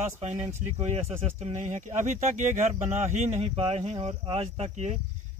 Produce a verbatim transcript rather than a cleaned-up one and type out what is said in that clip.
पास financially कोई ऐसा system नहीं है कि अभी तक ये घर बना ही नहीं पाए हैं और आज तक ये।